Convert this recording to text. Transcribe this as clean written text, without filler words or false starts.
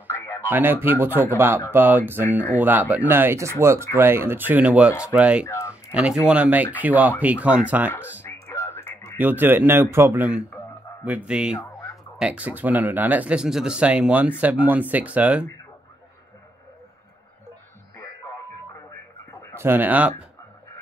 I know people talk about bugs and all that, but no, it just works great, and the tuner works great. And if you want to make QRP contacts, you'll do it no problem with the X6100. Now let's listen to the same one, 7160. Turn it up.